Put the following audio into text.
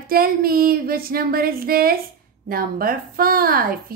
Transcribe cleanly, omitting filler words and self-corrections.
Tell me, which number is this? Number 5.